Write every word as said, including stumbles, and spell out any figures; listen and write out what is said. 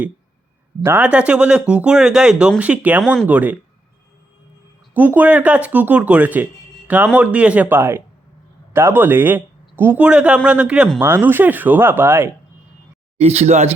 দাঁত আছে বলে কুকুরের গায়ে দংশি কেমন করে? কুকুরের কাজ কুকুর করেছে, কামড় দিয়েছে পায়, তা বলে কুকুরে কামড়ানো কিরে মানুষের শোভা পায়? এই ছিল আজ।